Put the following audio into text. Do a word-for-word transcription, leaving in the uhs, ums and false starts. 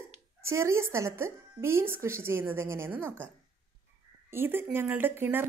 ചെറിയ സ്ഥലത്ത് ബീൻസ് കൃഷി ചെയ്യുന്നത് എങ്ങനെയെന്ന് നോക്കാം. ഇത് ഞങ്ങളുടെ കിണർ.